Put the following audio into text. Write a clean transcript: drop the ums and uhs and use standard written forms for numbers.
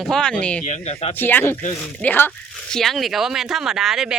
พรนี่ เขียงกับซับ เขียง เดี๋ยวเขียงนี่ก็ว่าแม่นธรรมดาได้แบ